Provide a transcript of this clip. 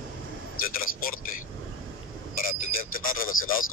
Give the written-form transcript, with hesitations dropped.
De transporte para atender temas relacionados.